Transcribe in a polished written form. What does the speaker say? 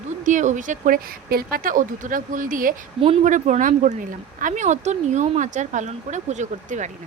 দুধ দিয়ে অভিষেক করে বেলপাতা ও ধুতুরা ফুল দিয়ে মন ভরে প্রণাম করে নিলাম। আমি অত নিয়ম আচার পালন করে পুজো করতে পারি না।